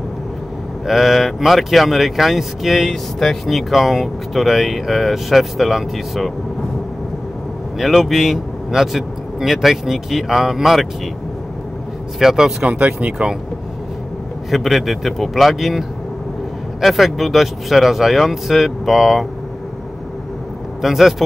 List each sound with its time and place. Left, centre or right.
0.8 s speech: centre
7.8 s speech: centre
12.2 s speech: centre
12.7 s speech: right
14.5 s speech: centre
16.8 s speech: centre
20.8 s speech: centre